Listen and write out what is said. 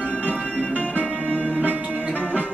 (no speech)